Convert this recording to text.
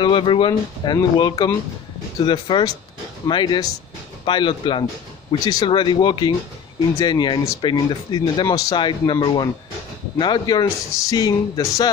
Hello everyone and welcome to the first Maires pilot plant, which is already working in Denia in Spain, in the demo site number 1. Now you're seeing the cell.